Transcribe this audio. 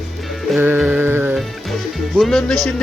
Bunun dışında.